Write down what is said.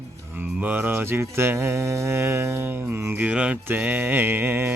멀어질 땐 그럴 땐.